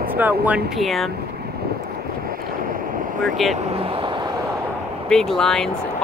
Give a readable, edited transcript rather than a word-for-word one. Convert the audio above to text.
It's about 1 p.m. We're getting big lines.